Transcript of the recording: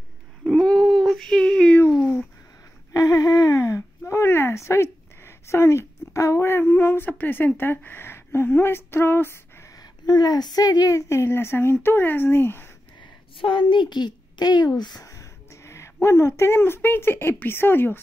Hola, soy Sonic. Ahora vamos a presentar la serie de las aventuras de Sonic y Tails. Bueno, tenemos 20 episodios.